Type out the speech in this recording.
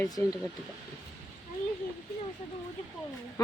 കഴിഞ്ഞിട്ട് കെട്ടിക്കാം. അല്ല, ശരിക്കും ദിവസം ഊരി പോകുന്നു.